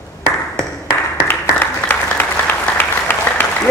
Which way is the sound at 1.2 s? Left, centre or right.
Left.